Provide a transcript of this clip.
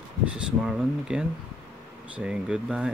This is Marlon again, saying goodbye.